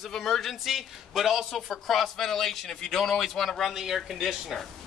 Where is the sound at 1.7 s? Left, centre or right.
Centre.